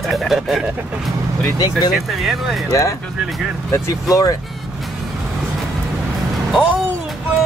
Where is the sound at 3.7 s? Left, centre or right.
Left.